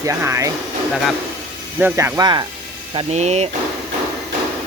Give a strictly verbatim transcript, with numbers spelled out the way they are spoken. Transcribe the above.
สียหายนะครับ เนื่องจากว่าคันนี้